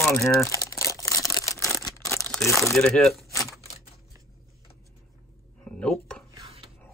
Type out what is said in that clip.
On here. See if we get a hit. Nope.